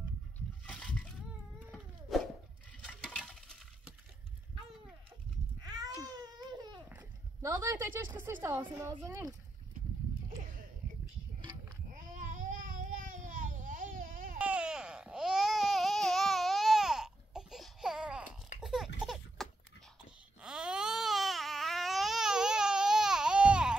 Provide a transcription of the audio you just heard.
نازنین، تا چش کسش تواسی نازنین.